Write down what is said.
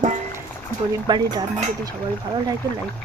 গরিব বাড়ির রান্না যদি সবার ভালো লাগে, লাইক।